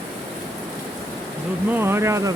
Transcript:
З одного ряду.